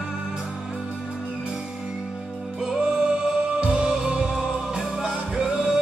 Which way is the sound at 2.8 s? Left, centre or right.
Right.